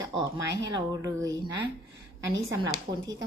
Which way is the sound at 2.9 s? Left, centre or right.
Right.